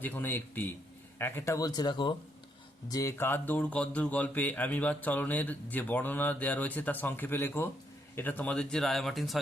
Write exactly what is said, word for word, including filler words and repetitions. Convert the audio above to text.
যে কোনো একটি। এক একটা বলছে দেখো যে কার দৌড় কদ্দূর গল্পে অ্যামিবার চলনের যে বর্ণনা দেওয়া রয়েছে তা সংক্ষেপে লেখো। এটা তোমাদের যে রায়মার্টিন।